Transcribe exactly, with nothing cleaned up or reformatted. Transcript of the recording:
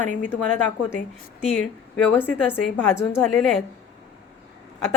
मी तुम्हाला दाखवते, तीळ व्यवस्थित असे भाजून झालेले आहेत. आता.